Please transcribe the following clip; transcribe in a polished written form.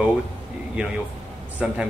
You'll sometimes